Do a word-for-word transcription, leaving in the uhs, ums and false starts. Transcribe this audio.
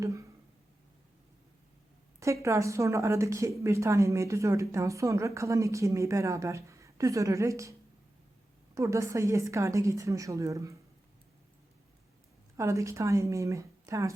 Tekrar sonra aradaki bir tane ilmeği düz ördükten sonra kalan iki ilmeği beraber düz örerek burada sayıyı eski haline getirmiş oluyorum. Aradaki tane ilmeğimi ters.